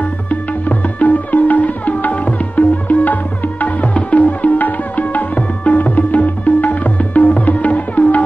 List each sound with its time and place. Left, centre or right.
0.3 s tabla: left